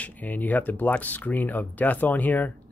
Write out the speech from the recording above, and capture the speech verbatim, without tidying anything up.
And you have the black screen of death on here.